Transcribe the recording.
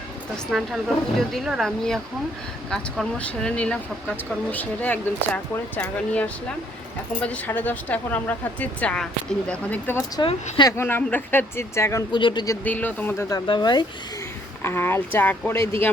তো স্নান টান করে পুজো দিল, আর আমি এখন কাজকর্ম সেরে নিলাম। সব কাজকর্ম সেরে একদম চা করে চা নিয়ে আসলাম। এখন বাজে 10:30, এখন আমরা খাচ্ছি চা। এই যে দেখো, দেখতে পাচ্ছ, এখন আমরা খাচ্ছি চা। এখন পুজো টুজো দিল তোমাদের দাদাভাই, আর চা করে এদিকে।